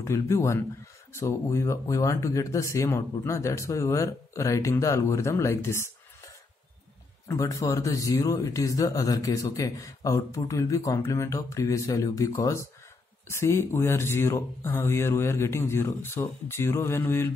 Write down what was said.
Will be 1. So we want to get the same output now, that's why we are writing the algorithm like this. But for the 0 it is the other case. Okay, output will be complement of previous value, because see we are 0, here we are getting 0. So 0 when we will